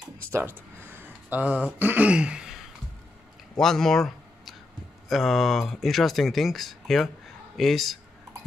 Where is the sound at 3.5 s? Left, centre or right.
Centre.